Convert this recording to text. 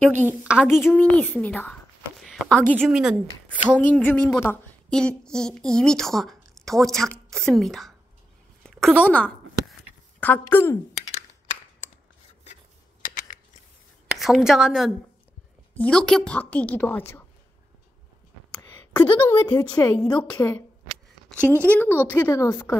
여기 아기 주민이 있습니다. 아기 주민은 성인 주민보다 1, 2, 2m가 더 작습니다. 그러나 가끔 성장하면 이렇게 바뀌기도 하죠. 그들은 왜 대체 이렇게 징징이는 어떻게 태어났을까요?